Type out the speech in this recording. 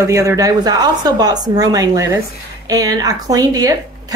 The other day was I also bought some romaine lettuce, and I cleaned it,